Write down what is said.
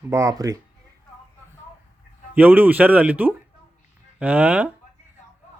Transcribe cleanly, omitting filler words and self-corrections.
बापरे, एवढी हुशार झाली तू. हा.